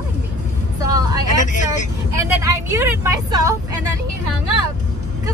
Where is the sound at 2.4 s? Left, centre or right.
Centre.